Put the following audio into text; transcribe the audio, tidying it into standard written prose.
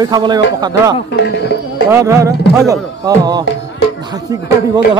খাব লাগিব প্ৰসাদ। ধৰা ধৰা ধৰা ধৰা, হৈ গ'ল। অঁ, দিব।